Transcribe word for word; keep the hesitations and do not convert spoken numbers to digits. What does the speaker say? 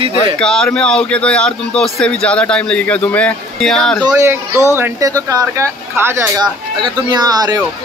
और कार में आओगे तो यार तुम तो उससे भी ज्यादा टाइम लगेगा तुम्हें यार। दो एक दो घंटे तो कार का खा जाएगा अगर तुम यहाँ आ रहे हो।